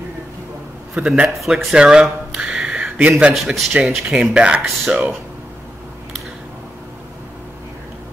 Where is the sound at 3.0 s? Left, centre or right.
Right.